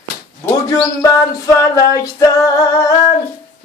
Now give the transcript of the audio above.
Bugün ben felekten.